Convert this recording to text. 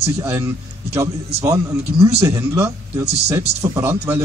Sich ein, ich glaube, es war ein Gemüsehändler, der hat sich selbst verbrannt, weil er